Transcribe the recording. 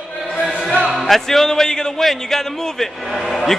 That's the only way you're going to win. You got to move it. You